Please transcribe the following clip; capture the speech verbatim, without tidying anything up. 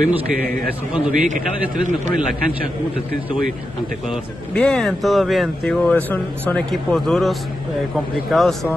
Vimos que estás jugando bien, que cada vez te ves mejor en la cancha. ¿Cómo te sentiste hoy ante Ecuador? Bien, todo bien. Digo, es un, son equipos duros, eh, complicados, son.